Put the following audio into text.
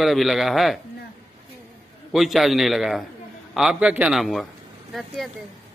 भी लगा है? कोई चार्ज नहीं लगा है। आपका क्या नाम हुआ? रतिया देवी।